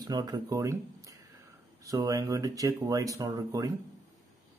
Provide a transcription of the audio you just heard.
It's not recording, so I'm going to check why it's not recording.